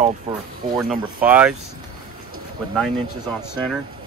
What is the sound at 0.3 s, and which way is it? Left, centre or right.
Speech, right.